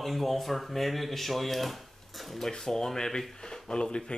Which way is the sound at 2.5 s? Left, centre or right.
Left.